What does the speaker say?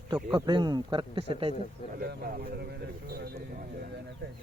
ఒక్క frame correct set అయితే.